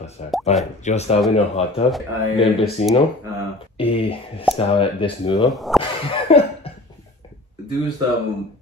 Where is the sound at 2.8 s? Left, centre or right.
Left.